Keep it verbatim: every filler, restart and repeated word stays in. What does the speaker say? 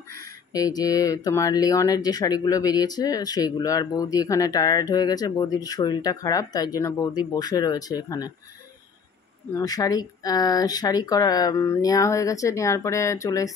এই যে তোমার লিওনের যে শাড়িগুলো বেরিয়েছে সেইগুলো। আর বৌদি এখানে টায়ার্ড হয়ে গেছে, বৌদির শরীরটা খারাপ, তাই জন্য বৌদি বসে রয়েছে এখানে। শাড়ি শাড়ি করা নেওয়া হয়ে গেছে, নেওয়ার পরে চলে।